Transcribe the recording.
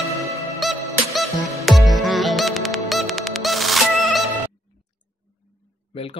Welcome.